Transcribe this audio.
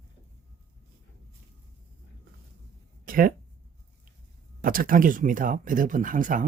이렇게 바짝 당겨줍니다. 매듭은 항상.